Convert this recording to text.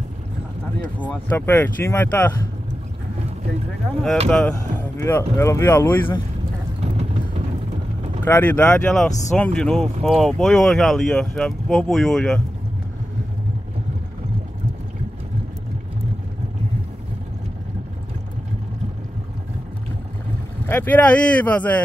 Ela tá nervosa. Tá pertinho, mas tá... Não quer entregar, não. É, tá... Ela viu a luz, né? Claridade, ela some de novo. Ó, boiou já ali, ó. Já borbulhou já. É Piraíba, Zé.